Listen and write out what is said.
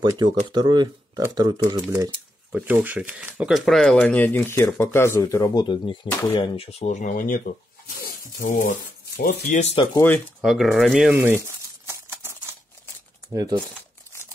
Потек, а второй, да, второй тоже, блядь, потекший. Ну, как правило, они один хер показывают и работают, в них нихуя ничего сложного нету. Вот. Вот есть такой огроменный этот.